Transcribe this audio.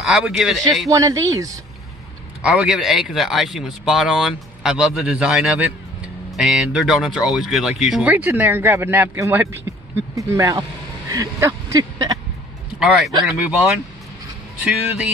I would give it It's just one of these. I would give it 8 because that icing was spot on. I love the design of it. And their donuts are always good like usual. Reach in there and grab a napkin, wipe your mouth. Don't do that. All right, we're going to move on to the